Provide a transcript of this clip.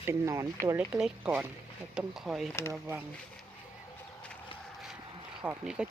เป็นหนอนตัวเล็กๆก่อน เราต้องคอยระวัง ขอบนี้ก็